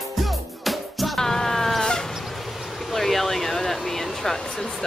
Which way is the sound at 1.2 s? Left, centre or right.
Centre.